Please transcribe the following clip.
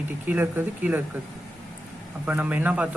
கீழே இருக்கிறது கீழே இருக்கிறது. அப்போ நம்ம என்ன பார்த்தோம்?